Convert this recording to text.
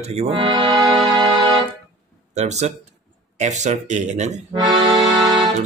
থাকিব। তাৰপিছত F sharp এ এনেকৈ।